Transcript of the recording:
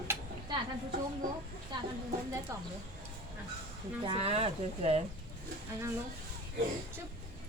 จ้าท่านผู้ชมดูจ้าท่านผู้ชมได้กล่องดู จ้าสวย อ่ะนั่งลง ชึบ